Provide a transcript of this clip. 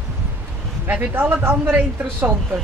Hij vindt al het andere interessanter.